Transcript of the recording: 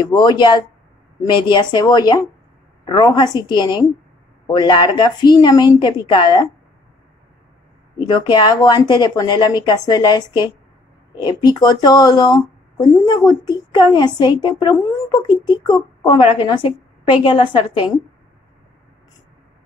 Cebolla, media cebolla, roja si tienen, o larga, finamente picada. Y lo que hago antes de ponerla a mi cazuela es que pico todo con una gotica de aceite, pero un poquitico, como para que no se pegue a la sartén.